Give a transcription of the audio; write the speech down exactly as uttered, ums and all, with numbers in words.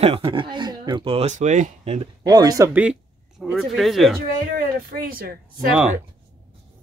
I know. Your boss way and wow, it's a big It's a refrigerator. Refrigerator and a freezer. Wow. Separate.